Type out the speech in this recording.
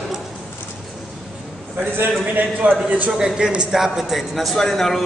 Habari zenu, mimi naitwa DJ Choka aka Mr. Appetite na swali nalo.